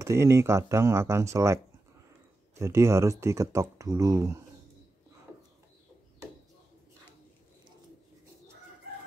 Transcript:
Seperti ini kadang akan selek, jadi harus diketok dulu.